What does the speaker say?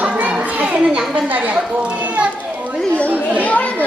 자세는 양반다리 하고.